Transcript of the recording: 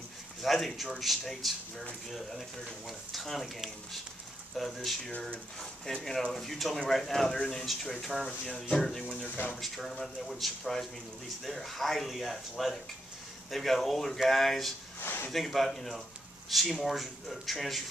Because I think Georgia State's very good. I think they're going to win a ton of games this year. And you know, if you told me right now they're in the NCAA tournament at the end of the year and they win their conference tournament, that wouldn't surprise me in the least. They're highly athletic. They've got older guys. You think about, you know, Seymour's a transfer.